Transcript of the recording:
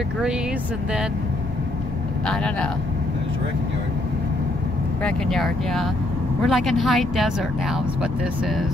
Degrees and then, I don't know. There's Wrecking Yard. Wrecking Yard, yeah. We're like in high desert now is what this is.